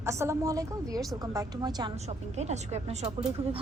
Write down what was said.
আসসালামু আলাইকুম viewers, welcome back to my channel Shopping Gate. আশা করি আপনারা সকলেই খুবই